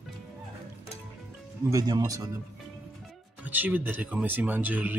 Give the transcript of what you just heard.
Vediamo solo. Facci vedere come si mangia il